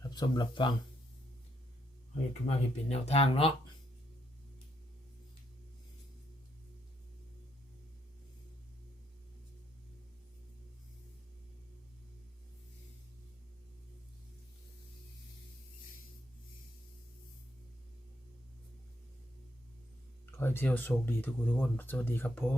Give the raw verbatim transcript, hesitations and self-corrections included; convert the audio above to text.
รับชมรับฟัง เอาขึ้นมาเพื่อเป็นแนวทางเนาะ ขอให้เที่ยวโชคดีทุกคนทุกคน สวัสดีครับผม